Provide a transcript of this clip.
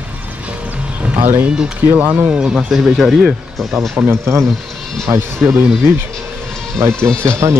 Além do que lá na cervejaria, que eu tava comentando mais cedo aí no vídeo, vai ter um sertanejo.